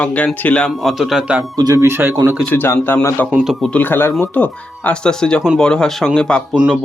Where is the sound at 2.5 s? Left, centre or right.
Left; by 6.4 s centre.